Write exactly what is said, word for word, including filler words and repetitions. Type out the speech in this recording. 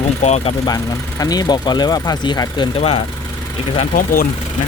ผมกอกลับไปบ้านก่อนคันนี้บอกก่อนเลยว่าภาษีขาดเกินแต่ว่าเอกสารพร้อมโอนนะ